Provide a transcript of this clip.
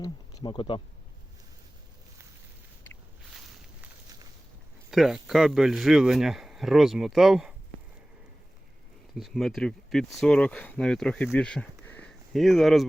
Смакота. Так, кабель живлення розмотав. Тут метрів під 40, навіть трохи більше. І зараз